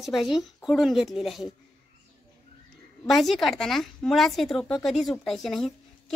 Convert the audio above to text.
भाजी खोडून घेतलेली आहे. भाजी काढताना मुळासहित रोपं कधीच उपटायची नाहीत.